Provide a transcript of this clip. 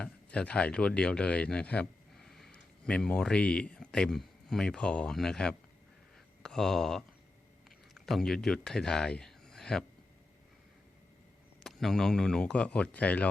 จะถ่ายรวดเดียวเลยนะครับ memory เต็มไม่พอนะครับ ก็ ต้องหยุดหยุดถ่ายๆนะครับ น้องๆหนูๆก็อดใจรอ